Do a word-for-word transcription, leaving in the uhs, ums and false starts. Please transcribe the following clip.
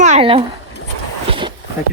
Нормально.